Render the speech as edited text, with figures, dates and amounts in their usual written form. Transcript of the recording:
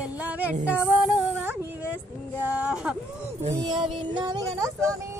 పెట్టవోను గాని వేసింగా విన్నవి గణ స్వామి.